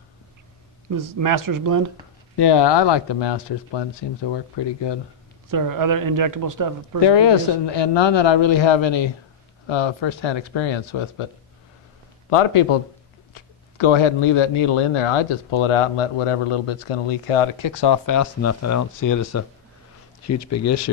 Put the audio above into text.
This is Master's Blend? Yeah, I like the Master's Blend. It seems to work pretty good. Is there other injectable stuff? There is, and none that I really have any first-hand experience with, but a lot of people go ahead and leave that needle in there. I just pull it out and let whatever little bit's going to leak out. It kicks off fast enough that I don't see it as a huge big issue.